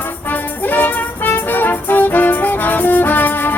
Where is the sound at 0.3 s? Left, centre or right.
Left.